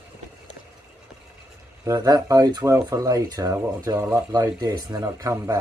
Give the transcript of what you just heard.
But that bodes well for later. What I'll do, I'll upload this and then I'll come back.